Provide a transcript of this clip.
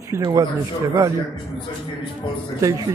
Chwilą ładnie śpiewali. W tej chwili.